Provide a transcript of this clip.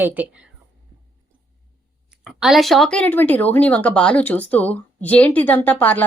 అయితే అలా షాక్ అయినటువంటి రోహిణి వంక బాలు చూస్తూ, ఏంటిదంతా పార్లర్?